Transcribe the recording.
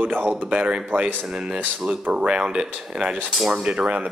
To hold the battery in place, and then this loop around it, and I just formed it around the